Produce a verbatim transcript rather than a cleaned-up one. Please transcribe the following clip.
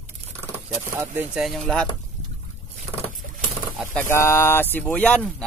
Shout out din sa inyong lahat. At taga Sibuyan.